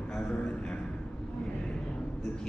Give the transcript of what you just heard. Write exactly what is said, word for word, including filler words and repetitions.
Forever and ever. The